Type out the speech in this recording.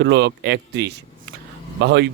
শ্লোক 31। বাহৈ।